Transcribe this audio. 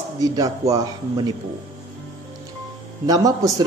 Didakwa menipu. Nama